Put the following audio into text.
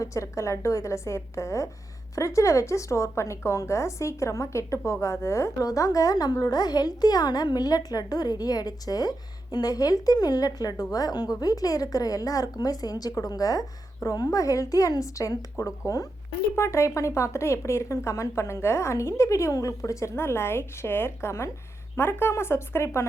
வச்சுருக்க லட்டு இதில் சேர்த்து ஃப்ரிட்ஜில் வச்சு ஸ்டோர் பண்ணிக்கோங்க. சீக்கிரமாக கெட்டு போகாது. அவ்வளோதாங்க, நம்மளோட ஹெல்த்தியான மில்லட் லட்டு ரெடி ஆகிடுச்சு. இந்த ஹெல்த்தி மில்லட் லட்டுவை உங்கள் வீட்டில் இருக்கிற எல்லாருக்குமே செஞ்சு கொடுங்க. ரொம்ப healthy and strength கொடுக்கும். கண்டிப்பாக ட்ரை பண்ணி பார்த்துட்டு எப்படி இருக்குன்னு கமெண்ட் பண்ணுங்கள். அண்ட் இந்த வீடியோ உங்களுக்கு பிடிச்சிருந்தா like, share, comment, மறக்காமல் சப்ஸ்கிரைப் பண்ணுங்கள்.